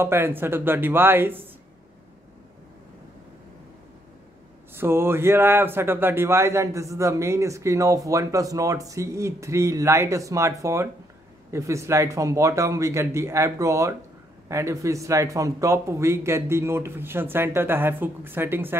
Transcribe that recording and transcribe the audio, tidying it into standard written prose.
Up and set up the device. So here I have set up the device, and this is the main screen of OnePlus Nord CE3 Lite smartphone. If we slide from bottom, we get the app drawer, and if we slide from top, we get the notification center, the helpful quick settings.